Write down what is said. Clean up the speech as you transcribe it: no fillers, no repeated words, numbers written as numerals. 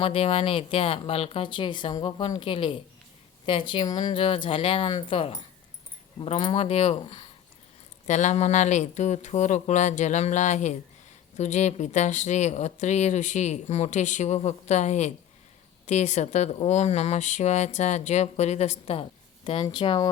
ब्रह्मदेवाने त्या बालकाचे संगोपन केले. त्याची मुंज झाल्यानंतर ब्रह्मदेव त्याला म्हणाले, तू थोर कुळात जन्मला आहेस. तुझे पिताश्री अत्रिऋषी मोठे शिवभक्त आहेत. ते सतत ओम नमःशिवायचा जप करीत असतात. त्यांच्यावर.